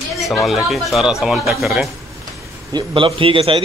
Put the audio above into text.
सामान लेके सारा सामान पैक कर रहे हैं। ये बल्ब ठीक है शायद।